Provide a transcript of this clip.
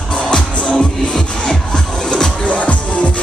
All eyes on me.